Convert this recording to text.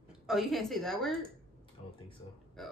Oh, you can't say that word? I don't think so.